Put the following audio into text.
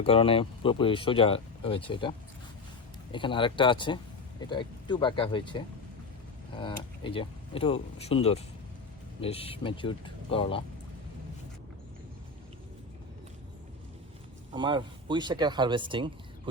কারণে পুরোপুরি সোজা হয়েছে এটা। এখানে আরেকটা আছে, এটা একটু বাঁকা হয়েছে। এই যে এটাও সুন্দর, বেশ ম্যাচিউরড করলা। আমার পুঁই শাকের হারভেস্টিং।